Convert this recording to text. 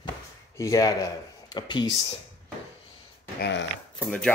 He had a piece from the job.